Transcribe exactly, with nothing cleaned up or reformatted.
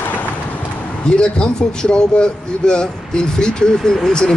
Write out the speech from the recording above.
Jeder Kampfhubschrauber über den Friedhöfen unserer